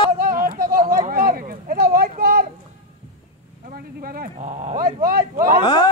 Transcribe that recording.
এটা হোয়াইট কর। White, white, white.